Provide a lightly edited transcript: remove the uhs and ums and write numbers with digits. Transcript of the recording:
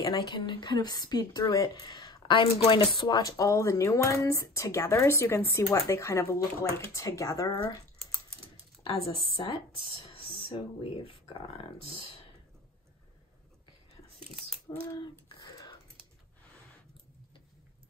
And I can kind of speed through it. I'm going to swatch all the new ones together so you can see what they kind of look like together as a set. So we've got Kathy's Black.